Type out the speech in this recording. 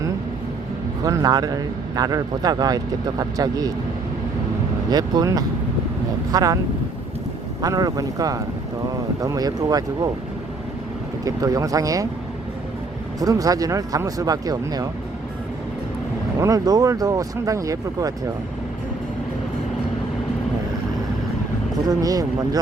그건 나를 보다가 이렇게 또 갑자기 예쁜 파란 하늘을 보니까 또 너무 예뻐 가지고 이렇게 또 영상에 구름 사진을 담을 수밖에 없네요. 오늘 노을도 상당히 예쁠 것 같아요. 구름이 먼저.